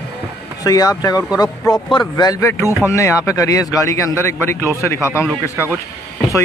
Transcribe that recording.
सो ये आप चेकआउट करो, proper velvet roof हमने यहाँ पे करी है इस गाड़ी के अंदर। एक बार क्लोज से दिखाता हूँ लुक इसका कुछ। सो।